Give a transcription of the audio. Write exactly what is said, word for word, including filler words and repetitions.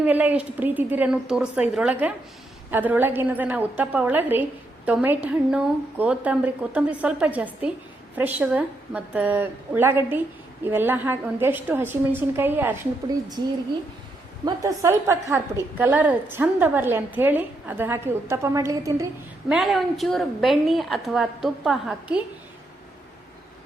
ನೀವೆಲ್ಲ ಎಷ್ಟು ಪ್ರೀತಿ ಇದ್ದೀರಿ ಅನ್ನೋದು ತೋರಿಸ್ತಾ ಇದ್ರೊಳಗೆ. ಅದ್ರೊಳಗೆ ಏನದ, ನಾ ಉತ್ತಪ್ಪ ಒಳಗೆ ರೀ ಟೊಮೆಟೊ ಹಣ್ಣು, ಕೊತ್ತಂಬರಿ, ಕೊತ್ತಂಬರಿ ಸ್ವಲ್ಪ ಜಾಸ್ತಿ ಫ್ರೆಶ್ ಅದ, ಮತ್ತು ಉಳ್ಳಾಗಡ್ಡಿ ಇವೆಲ್ಲ ಹಾಕಿ, ಒಂದೆಷ್ಟು ಹಸಿಮೆಣ್ಸಿನ್ಕಾಯಿ, ಅರ್ಶಿಣ ಪುಡಿ, ಜೀರಿಗೆ ಮತ್ತು ಸ್ವಲ್ಪ ಖಾರ ಪುಡಿ, ಕಲರ್ ಚಂದ ಬರಲಿ ಅಂಥೇಳಿ ಅದು ಹಾಕಿ ಉತ್ತಪ್ಪ ಮಾಡ್ಲಿಕತ್ತೀನಿ ರೀ. ಮೇಲೆ ಒಂಚೂರು ಬೆಣ್ಣೆ ಅಥವಾ ತುಪ್ಪ ಹಾಕಿ.